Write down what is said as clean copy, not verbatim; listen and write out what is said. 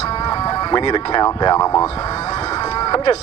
We need a countdown almost. I'm just